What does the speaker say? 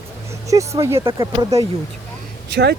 Щось своє таке продають. Чай.